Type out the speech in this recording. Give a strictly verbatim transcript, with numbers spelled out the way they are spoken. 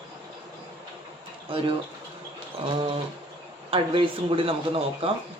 ഒരു അഡ്വൈസും കൂടി നമുക്ക് നോക്കാം.